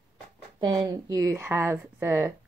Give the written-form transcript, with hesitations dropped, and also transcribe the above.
Then you have the